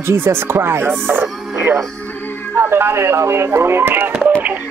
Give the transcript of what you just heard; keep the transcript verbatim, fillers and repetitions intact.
Jesus Christ. Hallelujah.